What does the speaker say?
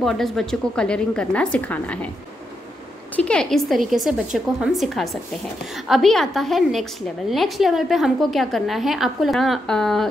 Borders बच्चे को colouring करना सिखाना है। ठीक है, इस तरीके से बच्चे को हम सिखा सकते हैं। अभी आता है next level. Next level पे हमको क्या करना है, आपको लगना।